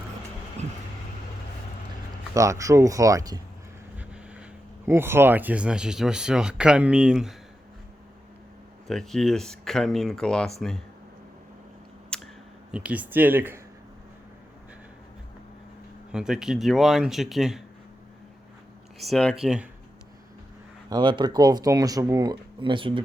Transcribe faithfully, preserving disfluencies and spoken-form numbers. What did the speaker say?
Так, що у хаті? У хаті, значить, ось о, камін. Такий є камін класний. Якийсь телек. Ось такі диванчики. Всякі. Але прикол в тому, що був, ми сюди.